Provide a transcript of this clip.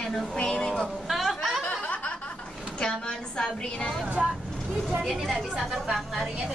And available. Come on, Sabrina. Dia tidak bisa terbang, larinya.